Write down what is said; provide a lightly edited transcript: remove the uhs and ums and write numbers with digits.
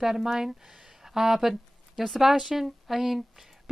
That in mind. But, you know, Sebastian, I mean,